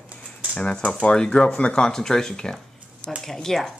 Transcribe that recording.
And that's how far you grew up from the concentration camp. Okay, yeah.